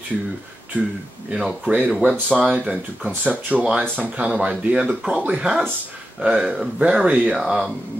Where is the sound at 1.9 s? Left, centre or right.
Centre.